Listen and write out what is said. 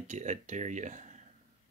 I dare you.